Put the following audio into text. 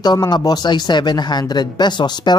Ito mga boss ay 700 pesos, pero